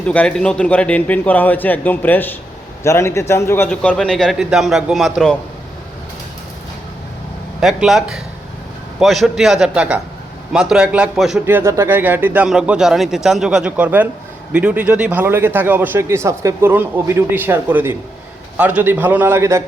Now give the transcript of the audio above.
কিন্তু গাড়িটি নতুন করে ডেন্ট পেইন্ট করা হয়েছে, একদম ফ্রেশ। যারা নিতে চান যোগাযোগ করবেন। এই গাড়িটির দাম রাখবো মাত্র 1,65,000 টাকা। মাত্র 1,65,000 টাকায় গাড়িটির দাম রাখবো। যারা নিতে চান যোগাযোগ করবেন। ভিডিওটি যদি ভালো লেগে থাকে অবশ্যই একটি সাবস্ক্রাইব করুন ও ভিডিওটি শেয়ার করে দিন। আর যদি ভালো না লাগে।